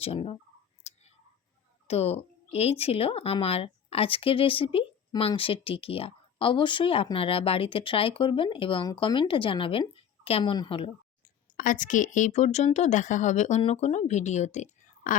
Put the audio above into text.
জন্য। তো এই ছিল আমার আজকের রেসিপি মাংসের টিকিয়া। অবশ্যই আপনারা বাড়িতে ট্রাই করবেন এবং কমেন্টে জানাবেন কেমন হলো। আজকে এই পর্যন্ত, দেখা হবে অন্য কোনো ভিডিওতে।